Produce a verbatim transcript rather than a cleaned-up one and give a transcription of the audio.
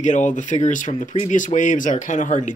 Get all the figures from the previous waves that are kind of hard to